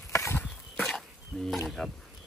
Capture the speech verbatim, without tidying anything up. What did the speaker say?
นี่ครับ